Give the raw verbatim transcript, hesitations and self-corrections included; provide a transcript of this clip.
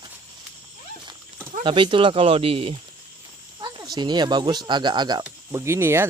Tapi itulah kalau di sini ya bagus agak-agak begini ya.